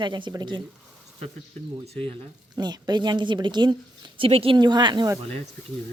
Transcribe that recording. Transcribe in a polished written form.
ใส่จังสิบ่ได้กิน ไปเป็นหมู่ซื้อหั่นแหล้ว นี่ไปยังจังสิบ่ได้กินสิไปกินอยู่ห้านนี่ว่า บ่แล้วสิไปกินอยู่